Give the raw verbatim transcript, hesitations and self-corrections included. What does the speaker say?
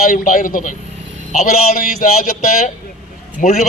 ഉണ്ടായിരുന്നത്. അവരാണ് ഈ രാജ്യത്തെ മുഴുവൻ.